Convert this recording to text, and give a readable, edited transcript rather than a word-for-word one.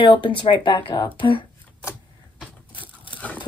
It opens right back up.